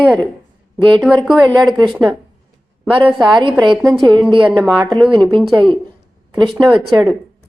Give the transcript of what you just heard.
Gate వరకు వెళ్ళాడు కృష్ణ. మరోసారి ప్రయత్నం చేయండి అన్న మాటలు వినిపించాయి. కృష్ణ వచ్చాడు.